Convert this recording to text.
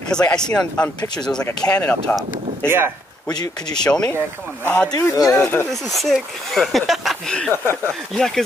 Because like I seen on pictures, it was like a cannon up top. Yeah. Could you show me? Yeah, come on, man. Ah, dude, yeah, dude, this is sick. Yeah, because